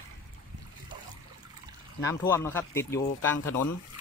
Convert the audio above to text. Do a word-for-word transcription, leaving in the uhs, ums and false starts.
น้ำท่วมนะครับ ติดอยู่กลางถนน